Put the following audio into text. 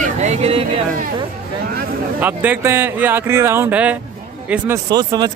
नहीं गिरेंगे। अब देखते हैं, ये आखिरी राउंड है, इसमें सोच समझ।